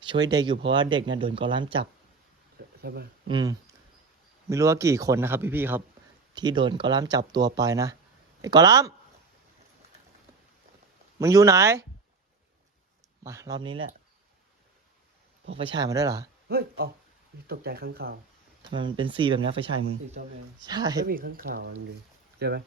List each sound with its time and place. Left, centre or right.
0.0 s speech: centre
2.8 s speech: right
3.2 s speech: centre
11.2 s speech: centre
13.2 s speech: centre
15.5 s speech: centre
16.5 s speech: right
18.7 s speech: centre
21.1 s speech: right